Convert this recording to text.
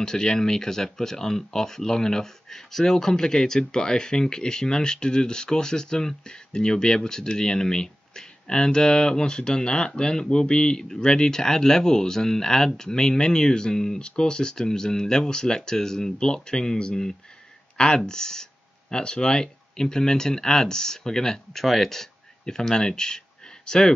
To the enemy because I've put it on off long enough. It's a little complicated, but I think if you manage to do the score system, then you'll be able to do the enemy. And once we've done that, then we'll be ready to add levels and add main menus and score systems and level selectors and block things and ads. That's right, implementing ads. We're gonna try it if I manage. So.